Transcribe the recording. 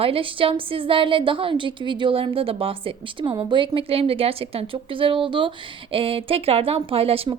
Paylaşacağım sizlerle. Daha önceki videolarımda da bahsetmiştim ama bu ekmeklerim de gerçekten çok güzel oldu. Tekrardan paylaşmak